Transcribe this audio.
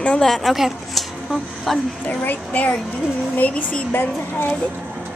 Know that. Okay. Well, fun. They're right there. You can maybe see Ben's head.